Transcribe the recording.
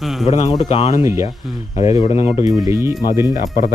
ഇവിടെ നിന്ന് അങ്ങോട്ട് കാണുന്നില്ല, അതായത് ഇവിടെ നിന്ന് അങ്ങോട്ട് വ്യൂ ഇല്ല. ഈ മതിലിന്റെ അപ്പുറത്ത്.